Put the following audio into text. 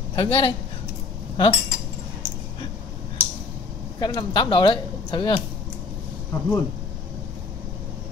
Thử cái đây. Hả? Cái đó 58 độ đấy, thử nha. Thật luôn.